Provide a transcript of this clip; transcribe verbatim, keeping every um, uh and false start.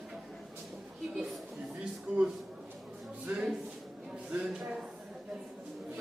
Hibiskus, bzy, bzy.